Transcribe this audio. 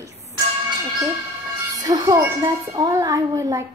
Okay, so that's all I would like.